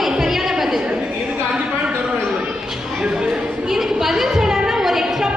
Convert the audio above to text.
சரியான பதில். இதுக்கு 5 பாயிண்ட் தரணும். இதுக்கு பதில் சொன்னார்னா ஒரு எக்ஸ்ட்ரா.